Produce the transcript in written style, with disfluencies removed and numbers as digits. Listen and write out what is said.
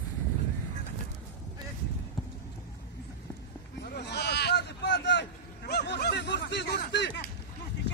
Падай, падай! Нурсы, Нурсы, Нурсы!